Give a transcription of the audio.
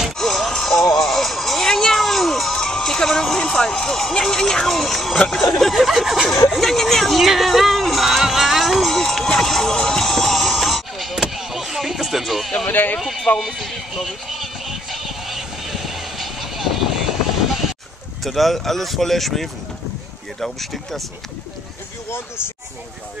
Oh. Hier kann man irgendwo hinfallen. So. Warum stinkt das denn so? Ja, weil der guckt, warum es so riecht, glaube ich. Total alles voller Schwefel. Hier, darum stinkt das so.